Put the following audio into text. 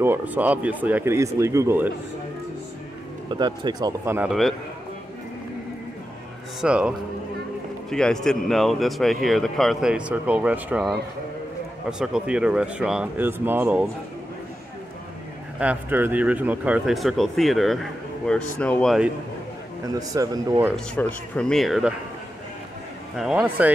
Dwarfs, so obviously I could easily Google it, but that takes all the fun out of it. So, if you guys didn't know, this right here, the Carthay Circle Restaurant, or Circle Theater Restaurant, is modeled after the original Carthay Circle Theater, where Snow White and the Seven Dwarfs first premiered. And I want to say